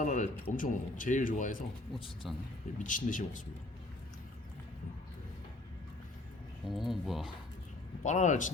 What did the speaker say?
바나나를 엄청 제일 좋아해서 어, 진짜네. 미친 듯이 먹습니다. 어, 뭐야. 바나나를.